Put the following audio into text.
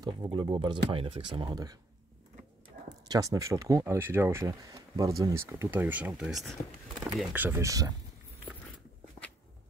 To w ogóle było bardzo fajne w tych samochodach. Ciasne w środku, ale siedziało się bardzo nisko. Tutaj już auto jest większe, wyższe.